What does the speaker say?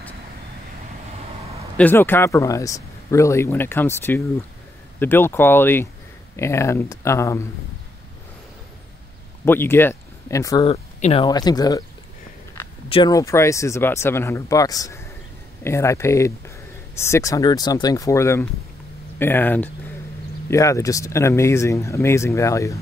There's no compromise, really, when it comes to the build quality and what you get. And for, you know, I think the general price is about 700 bucks, and I paid 600 something for them. And yeah, they're just an amazing, amazing value.